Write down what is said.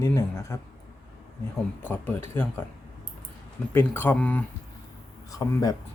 ที่หนึ่งนะครับ นี่ผมขอเปิดเครื่องก่อน มันเป็นคอมแบบ